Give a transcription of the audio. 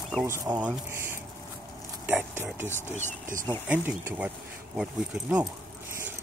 Goes on that there's no ending to what we could know.